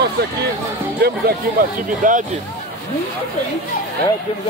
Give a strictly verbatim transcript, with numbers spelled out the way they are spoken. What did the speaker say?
Aqui, temos aqui uma atividade. Muito bem. É, temos